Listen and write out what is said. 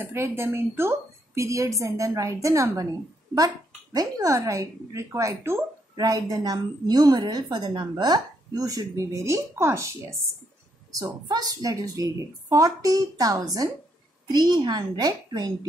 Separate them into periods and then write the number name. But when you are required to write the numeral for the number, you should be very cautious. So first let us read it. 40,320.